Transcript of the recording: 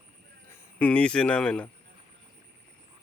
নিচে নামে না।